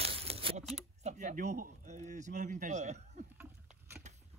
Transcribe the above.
こっち。いや、両方、島田君に対して。